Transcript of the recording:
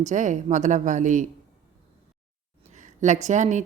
నుంచే మొదలవ్వాలి. లక్ష్యాన్ని.